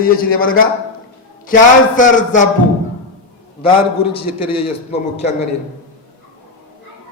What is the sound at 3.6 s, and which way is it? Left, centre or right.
Speech, centre.